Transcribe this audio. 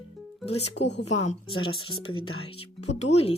близького вам зараз розповідають. По долі.